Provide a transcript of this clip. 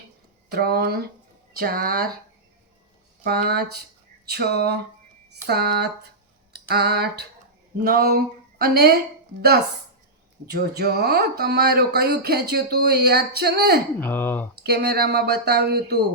3, 4, 5, 6, 7, 8, 9 અને 10. જોજો, તમારું કયું ખેંચ્યું તું એ યાદ છે ને? હા. કેમેરામાં બતાવ્યું તું.